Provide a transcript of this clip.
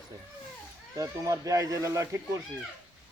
তা তোমার বিয়াই জেলা ঠিক করছি।